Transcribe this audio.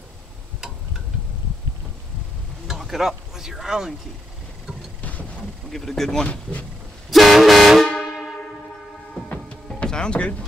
Lock it up with your Allen key. We'll give it a good one. Sounds good.